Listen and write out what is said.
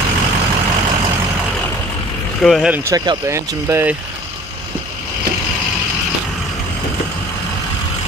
Go ahead and check out the engine bay.